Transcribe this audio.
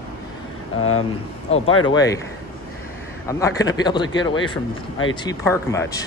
Oh, by the way, I'm not going to be able to get away from IT Park much.